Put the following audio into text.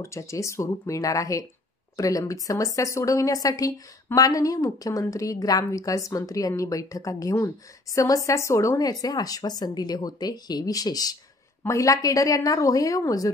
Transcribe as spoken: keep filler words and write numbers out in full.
मोर्चाचे स्वरूप मिळणार आहे. प्रलंबित समस्या सोडविण्यासाठी माननीय मुख्यमंत्री, ग्रामविकास मंत्री यांनी बैठका घेऊन समस्या सोडवण्याचे आश्वासन दिले होते. हे विशेष. महिला केडर यांना रोहेयो मजुरी.